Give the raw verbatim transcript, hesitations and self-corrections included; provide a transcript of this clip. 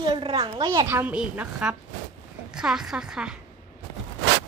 หลังก็อย่าทำอีกนะครับ ค่ะค่ะค่ะ